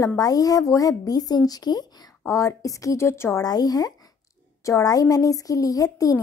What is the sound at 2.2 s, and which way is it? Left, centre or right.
A woman's voice, left.